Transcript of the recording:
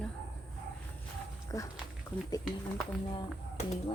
Kunti na lang itong naiwan.